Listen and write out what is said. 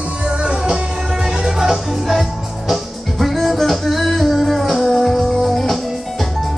Rhythm of the night.